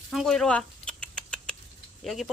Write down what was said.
항구 이리 와. 여기.